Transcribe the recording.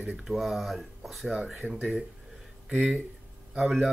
Intelectual, o sea, gente que habla.